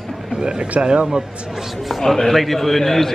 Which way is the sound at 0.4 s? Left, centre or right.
Right.